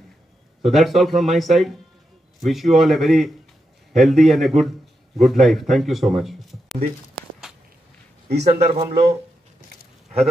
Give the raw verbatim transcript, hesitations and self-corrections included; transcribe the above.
So that's all from my side. Wish you all a very healthy and a good good life. Thank you so much. ఈ సందర్భంలో.